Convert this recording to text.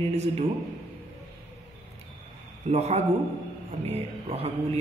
যিটো লসাগু, আমি লসাগু।